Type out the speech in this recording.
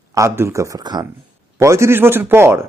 আব্দুল গফফার খান। 35 বছর পর।